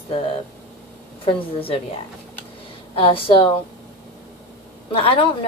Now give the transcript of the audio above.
The Friends of the Zodiac. So, now I don't know.